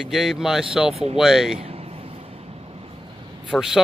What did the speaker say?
Gave myself away for some.